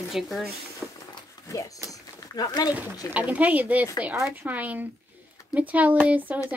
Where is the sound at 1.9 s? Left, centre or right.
Left.